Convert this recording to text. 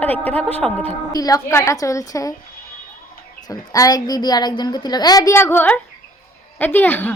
দেখতে থাকো, সঙ্গে থাকো। তিলক কাটা চলছে। আরেক দিদি আরেকজনকে তিলক, এ দিয়া ঘোর, এ দিয়া।